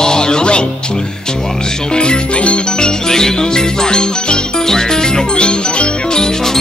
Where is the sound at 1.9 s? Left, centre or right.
Left.